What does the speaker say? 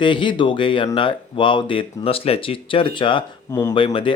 तेही दोघे यांना वाव देत नसल्याची चर्चा मुंबईमध्ये.